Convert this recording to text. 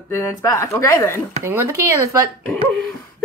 And it's back. Okay then. Thing with the key in this butt.